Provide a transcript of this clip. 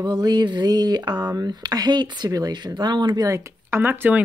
Will leave the, I hate stipulations. I don't want to be like, I'm not doing